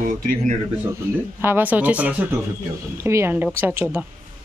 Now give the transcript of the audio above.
300 rupees అవుతుంది. ఆవాస వచ్చేసి colours 250 అవుతుంది. ఇవి అండి, ఒకసారి చూద్దాం.